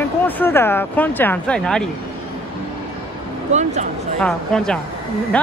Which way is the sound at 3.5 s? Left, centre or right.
Centre.